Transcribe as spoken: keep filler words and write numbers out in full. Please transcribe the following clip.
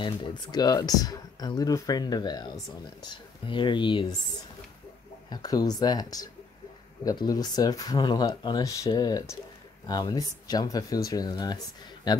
And it's got a little friend of ours on it. Here he is. How cool is that? We've got the little Sir Prawnalut on a shirt. Um, and this jumper feels really nice. Now